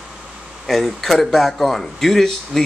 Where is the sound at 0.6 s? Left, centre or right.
Centre.